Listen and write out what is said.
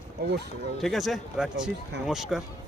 অবশ্যই। ঠিক আছে, রাখছি, নমস্কার।